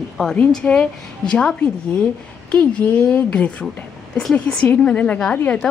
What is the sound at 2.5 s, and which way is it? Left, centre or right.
A woman's voice, left.